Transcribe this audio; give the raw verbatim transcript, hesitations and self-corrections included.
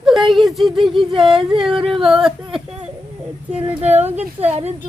গেছি দেখি যায় যে ওরে বাবা, ছেলেটা আমাকে ছাড়ে।